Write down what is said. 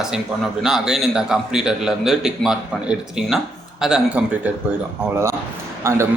Assign பண்ணோம் அப்படின்னா again இந்த கம்ப்ளீட்டட்லேருந்து டிக் மார்க் பண்ணி எடுத்துட்டிங்கன்னா அது அன்கம்ப்ளீட்டட் போயிடும், அவ்வளோதான். அண்ட்.